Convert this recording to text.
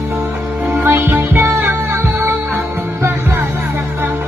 May bahasa.